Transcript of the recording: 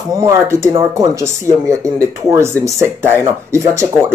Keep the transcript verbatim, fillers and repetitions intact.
Market in our country, same way in the tourism sector, you know. If you check out the